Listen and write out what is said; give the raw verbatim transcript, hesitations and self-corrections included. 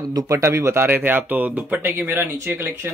दुपट्टा भी बता रहे थे आप, तो दुपट्टे की मेरा नीचे कलेक्शन।